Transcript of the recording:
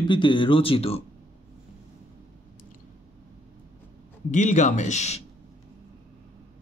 লিপিতে রচিত? গিলগামেশ।